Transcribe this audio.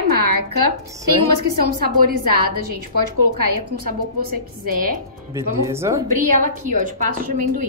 Marca. Sim. Tem umas que são saborizadas, gente. Pode colocar aí com o sabor que você quiser. Beleza. Vamos cobrir ela aqui, ó, de pasta de amendoim.